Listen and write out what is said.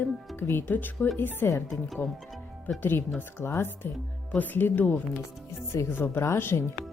Квіточкою і серденьком. Потрібно скласти послідовність із цих зображень.